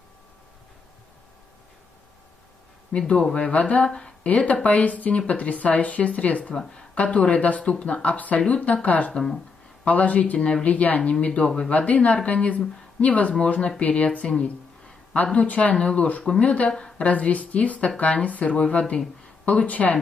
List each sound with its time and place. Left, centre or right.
3.0 s speech: centre
3.5 s speech: left
4.3 s speech: left
6.5 s speech: centre
7.0 s speech: left
9.1 s speech: centre
9.8 s speech: left
15.3 s speech: left
16.7 s a woman's voice: centre
17.1 s speech: left